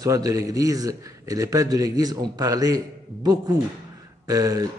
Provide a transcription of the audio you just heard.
De l'Église et les pères de l'Église ont parlé beaucoup.